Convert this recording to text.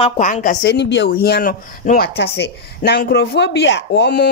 Akɔ ankasa ne bi a ohia no na watase na nkurɔfoɔ bi a wɔn.